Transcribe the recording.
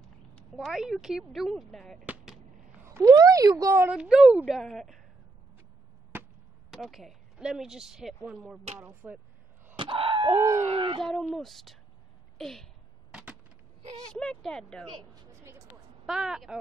Why you keep doing that? Why you gotta do that? Okay, let me just hit one more bottle flip. Oh, that almost. Smack that dough. Okay, let's make it four. Bye.